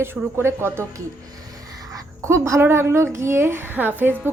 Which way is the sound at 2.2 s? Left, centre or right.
Right.